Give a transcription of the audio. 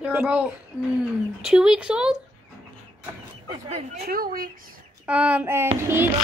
They're about 2 weeks old? It's been 2 weeks. And he's